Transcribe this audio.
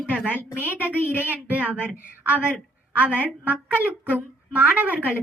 மேதகு இறையன்பு அவர். அவர் மக்களுக்கும் மாணவர்களுக்கும்.